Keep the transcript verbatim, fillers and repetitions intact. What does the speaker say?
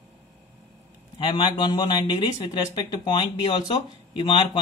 I have marked one more ninety degrees. With respect to point B also, you mark one.